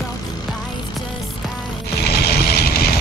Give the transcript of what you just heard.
Life just got.